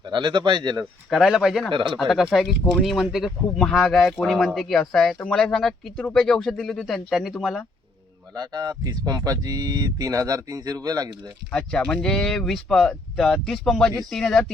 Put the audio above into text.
करायला तर पाहिजेलच. करायला पाहिजे ना. आता करायला पाहिजे. कसं आहे की कोणी म्हणते की खूप महाग आहे, कोणी म्हणते की असं आहे, तर मला हे सांगा, किती रुपयाची औषध दिली होती त्यांनी तुम्हाला? मला का 30 पंपाची 3300 रुपये लागितले. अच्छा, म्हणजे 30 पंपाची 30. 3000.